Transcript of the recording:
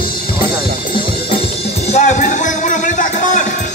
Saya beri tepukan kepada Melita, come on.